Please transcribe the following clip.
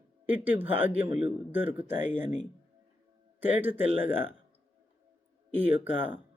ఇట్టి భాగ్యములు దొరుకుతాయి అని తేట తెల్లగా ఈ యొక్క.